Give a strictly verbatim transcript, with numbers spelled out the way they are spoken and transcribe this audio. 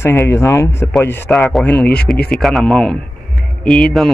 Sem revisão, você pode estar correndo o risco de ficar na mão e dando.